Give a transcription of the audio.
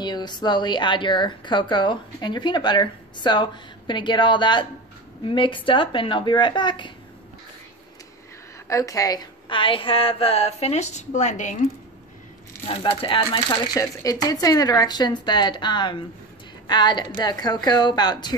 You slowly add your cocoa and your peanut butter. So I'm gonna get all that mixed up and I'll be right back. Okay, I have finished blending. I'm about to add my chocolate chips. It did say in the directions that add the cocoa about 2